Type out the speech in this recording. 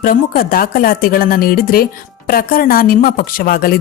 ಪ್ರಮುಖ ದಾಖಲಾತಿಗಳನ್ನು ನೀಡಿದ್ರೆ ಪ್ರಕರಣ ನಿಮ್ಮ ಪಕ್ಷವಾಗಲಿದೆ.